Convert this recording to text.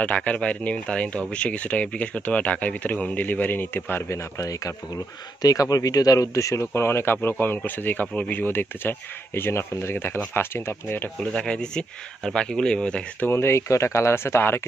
ঢাকার বাইরে নেবেন তারা কিন্তু অবশ্যই কিছু টাকা বিকাশ করতে পারে, ঢাকার ভিতরে হোম ডেলিভারি নিতে পারবেন আপনারা এই কাপড়গুলো। তো এই কাপড় ভিডিও দেওয়ার উদ্দেশ্য হলো, কোনো অনেক কাপড় কমেন্ট করছে যে এই কাপড় ভিডিও দেখতে চায়, এই জন্য আপনাদেরকে দেখালাম। ফার্স্ট কিন্তু আপনাদের এটা খুলে দেখাই দিচ্ছি, আর বাকিগুলো এভাবে দেখাচ্ছি। তো বন্ধু এই কয়টা কালার আছে, তো আরও।